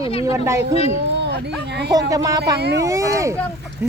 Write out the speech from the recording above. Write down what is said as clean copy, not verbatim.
มีบันไดขึ้น มันคงจะมาฝั่งนี้